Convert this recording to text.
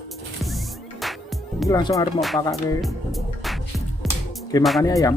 Ini langsung arep mau pakake ke makani ayam.